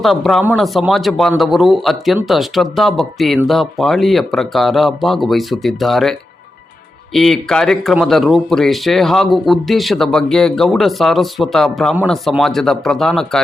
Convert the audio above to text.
ಬ್ರಾಹ್ಮಣ ಸಮಾಜ ಬಾಂಧವರು ಅತ್ಯಂತ ಶ್ರದ್ಧಾಭಕ್ತಿಯಿಂದ ಪಾಳಿಯ ಪ್ರಕಾರ ಭಾಗವಹಿಸುತ್ತಿದ್ದಾರೆ. ಈ ಕಾರ್ಯಕ್ರಮದ ರೂಪುರೇಷೆ ಹಾಗೂ ಉದ್ದೇಶದ ಬಗ್ಗೆ ಗೌಡ ಸಾರಸ್ವತ ಬ್ರಾಹ್ಮಣ ಸಮಾಜದ ಪ್ರಧಾನ.